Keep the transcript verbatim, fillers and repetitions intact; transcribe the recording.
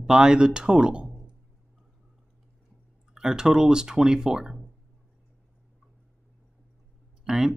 by the total. Our total was twenty-four. All right,